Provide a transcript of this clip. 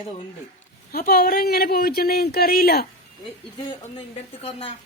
ഉണ്ട്. ആ പവർ എങ്ങനെ പോയിച്ചുണ്ടെങ്കിൽ എനിക്കറിയില്ല. ഇത് ഒന്ന് എന്റെ അടുത്തേക്ക് വന്നാ.